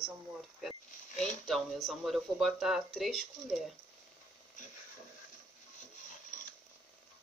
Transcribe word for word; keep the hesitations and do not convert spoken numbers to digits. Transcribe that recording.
Amores. Então, meus amores, eu vou botar três colheres.